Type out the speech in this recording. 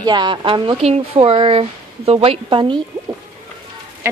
Yeah, I'm looking for the white bunny. Ooh.